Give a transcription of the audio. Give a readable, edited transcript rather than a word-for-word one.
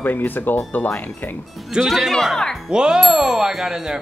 Musical, The Lion King? Julie Taymor. Whoa, I got in there.